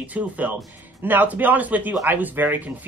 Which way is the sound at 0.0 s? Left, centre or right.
Centre.